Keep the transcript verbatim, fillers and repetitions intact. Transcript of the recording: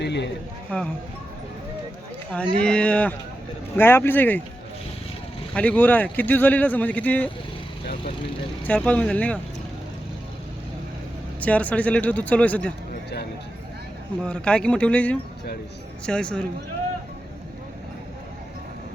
हां हां आणि अं, गाय आपलीच आहे काही? खाली गोर आहे. किती दिवस झालेलं असं, म्हणजे किती? चार पाच मिनिट झाले. चार पाच महिने झाले नाही का? चार साडेचार लिटर दूध चालू आहे सध्या. चार. बरं, काय किंमत ठेवली आहे? चाळीस. चाळीस हजार रुपये.